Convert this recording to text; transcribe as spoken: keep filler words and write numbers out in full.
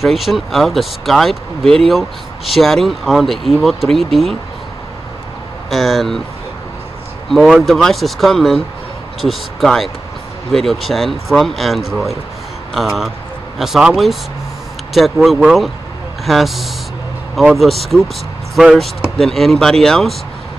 Of the Skype video chatting on the Evo three D, and more devices coming to Skype video chatting from Android. Uh, as always, Techroid World has all the scoops first than anybody else.